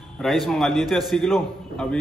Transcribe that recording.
Rice मंगा लिए थे 80 किलो, अभी।